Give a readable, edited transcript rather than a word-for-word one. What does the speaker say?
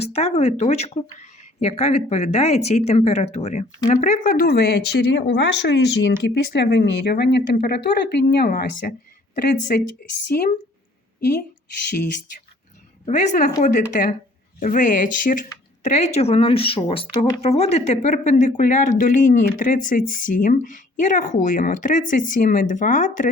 Поставили точку, яка відповідає цій температурі. Наприклад, увечері у вашої жінки після вимірювання температура піднялася 37,6. Ви знаходите вечір 3.06, проводите перпендикуляр до лінії 37 і рахуємо 37,2,